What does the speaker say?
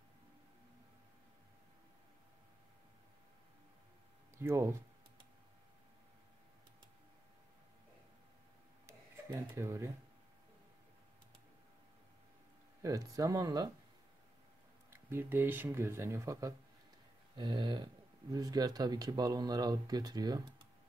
Yol, üçgen teori. Evet, zamanla bir değişim gözleniyor fakat rüzgar tabii ki balonları alıp götürüyor.